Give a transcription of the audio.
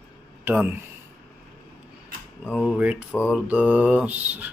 Done. Now wait for the.